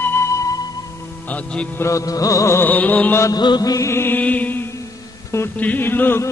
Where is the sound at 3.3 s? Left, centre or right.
Left.